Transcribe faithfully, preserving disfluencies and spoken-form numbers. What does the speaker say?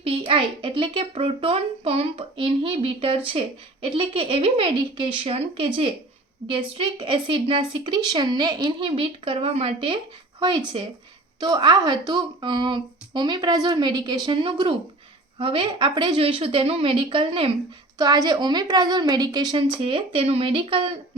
PI એટલે કે proton pump ઇન્હિબિટર છે, એટલે કે એવી મેડિકેશન કે જે ગેસ્ટ્રિક એસિડના સિક્રિશનને ઇન્હિબિટ કરવા માટે હોય છે. તો આ હતું ઓમિપ્રાઝોલ મેડિકેશનનું ગ્રુપ. હવે આપણે જોઈશું તેનું મેડિકલ નેમ. તો આ જે ઓમિપ્રાઝોલ મેડિકેશન છે તેનું મેડિકલ